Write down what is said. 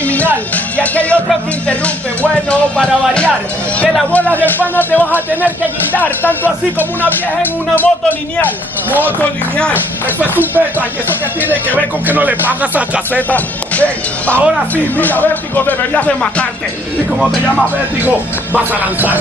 Criminal. Y aquí hay otro que interrumpe, bueno, para variar. De las bolas del pana te vas a tener que guindar, tanto así como una vieja en una moto lineal. Moto lineal, eso es un beta, y eso que tiene que ver con que no le pagas a caseta. Hey, ahora sí, mira, Vértigo, deberías de matarte. Y como te llamas Vértigo, vas a lanzar.